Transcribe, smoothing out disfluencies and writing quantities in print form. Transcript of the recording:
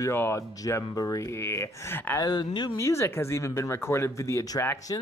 Yard Gemboree. As new music has even been recorded for the attraction.